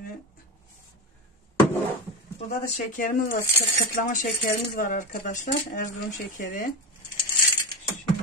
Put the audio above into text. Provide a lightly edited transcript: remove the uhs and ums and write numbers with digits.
Burada da şekerimiz var. Kıtlama şekerimiz var arkadaşlar. Erzurum şekeri.